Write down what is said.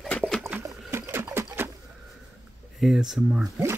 ASMR.